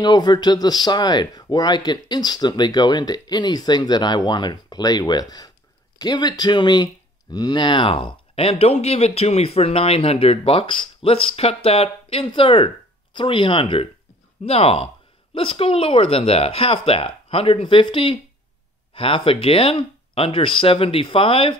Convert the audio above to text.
Over to the side where I can instantly go into anything that I want to play with. Give it to me now. And don't give it to me for 900 bucks. Let's cut that in third. 300. No, let's go lower than that. Half that. 150? Half again? Under 75?